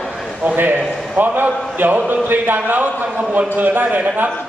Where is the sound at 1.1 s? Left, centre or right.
Right.